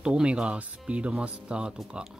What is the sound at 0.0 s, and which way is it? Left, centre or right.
Speech, centre.